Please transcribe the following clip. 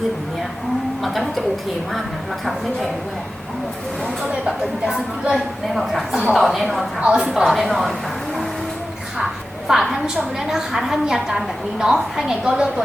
ขึ้นอย่างเงี้ยมันก็น่าจะโอเคมากนะราคาก็ไม่แพงด้วย ก็เลยแบบตัดสินใจซื้อกินเลย แน่นอนค่ะซื้อต่อแน่นอนค่ะ อ๋อซื้อต่อแน่นอนค่ะ ค่ะ ฝากท่านผู้ชมด้วยนะคะ ถ้ามีอาการแบบนี้เนาะ ถ้าไงก็เลือกตัว